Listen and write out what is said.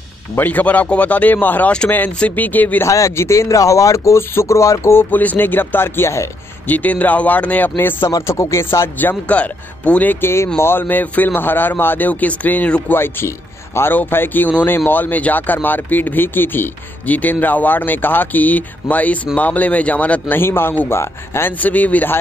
बड़ी खबर आपको बता दें, महाराष्ट्र में एनसीपी के विधायक जितेंद्र आव्हाड को शुक्रवार को पुलिस ने गिरफ्तार किया है। जितेंद्र आव्हाड ने अपने समर्थकों के साथ जमकर पुणे के मॉल में फिल्म हर हर महादेव की स्क्रीन रुकवाई थी। आरोप है कि उन्होंने मॉल में जाकर मारपीट भी की थी। जितेंद्र आव्हाड ने कहा कि मैं इस मामले में जमानत नहीं मांगूंगा। एनसीपी विधायक।